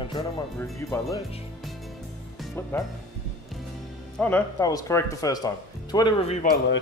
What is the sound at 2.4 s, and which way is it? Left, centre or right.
Speech, centre.